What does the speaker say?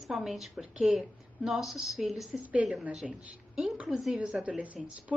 Principalmente porque nossos filhos se espelham na gente, inclusive os adolescentes. Por